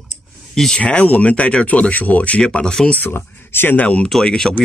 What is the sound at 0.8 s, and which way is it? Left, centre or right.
Speech, left.